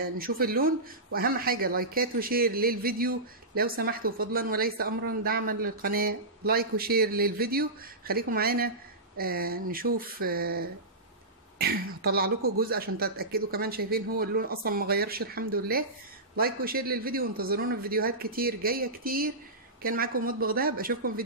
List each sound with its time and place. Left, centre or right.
0.2 s speech: right